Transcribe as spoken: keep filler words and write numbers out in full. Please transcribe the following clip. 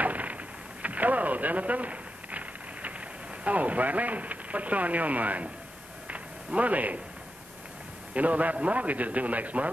Hello, Dennison. Hello, Bradley. What's on your mind? Money. You know that mortgage is due next month.